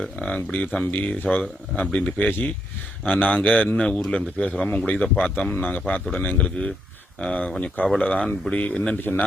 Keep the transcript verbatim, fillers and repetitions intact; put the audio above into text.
இப்படி தம்பி சகோதர அப்படின்ட்டு பேசி, நாங்கள் என்ன ஊரில் இருந்து பேசுகிறோம், உங்களோட இதை பார்த்தோம். நாங்கள் பார்த்த உடனே எங்களுக்கு அஹ், கொஞ்சம் கவலை தான். இப்படி என்னென்னு சொன்னால்.